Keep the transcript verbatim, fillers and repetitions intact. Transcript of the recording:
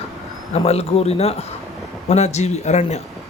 ನಮ್ಮ ಅಲ್ಗೂರಿನ ವನಜೀವಿ ಅರಣ್ಯ.